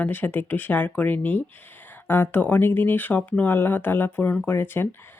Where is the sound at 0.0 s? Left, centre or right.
Left.